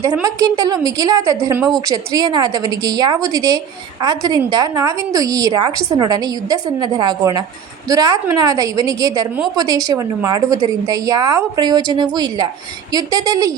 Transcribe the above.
ಧರ್ಮಕ್ಕಿಂತಲೂ ಮಿಗಿಲಾದ ಧರ್ಮವು ಕ್ಷತ್ರಿಯನಾದವನಿಗೆ ಯಾವುದಿದೆ? ಆದ್ದರಿಂದ ನಾವಿಂದು ಈ ರಾಕ್ಷಸನೊಡನೆ ಯುದ್ಧಸನ್ನದ್ಧರಾಗೋಣ. ದುರಾತ್ಮನಾದ ಇವನಿಗೆ ಧರ್ಮೋಪದೇಶವನ್ನು ಮಾಡುವುದರಿಂದ ಯಾವ ಪ್ರಯೋಜನವೂ ಇಲ್ಲ. ಯುದ್ಧದಲ್ಲಿ.